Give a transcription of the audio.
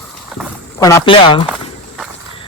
पण आपल्या.